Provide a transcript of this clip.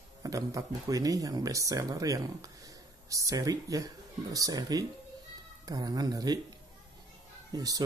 Ada 4 buku ini yang bestseller, yang seri ya, berseri karangan dari Yusuf.